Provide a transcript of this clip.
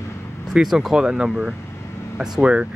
Please don't call that number. I swear.